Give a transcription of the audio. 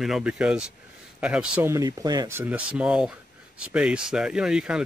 Because I have so many plants in this small space that, you kind of